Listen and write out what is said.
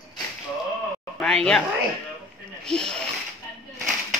มาอีกแล้ว